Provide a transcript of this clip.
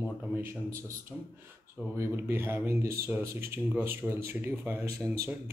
Automation system. So we will be having this 16x2 LCD fire sensor.